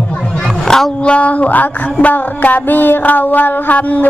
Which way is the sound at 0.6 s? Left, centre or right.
Centre.